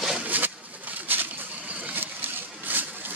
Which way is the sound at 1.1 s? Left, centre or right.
Right.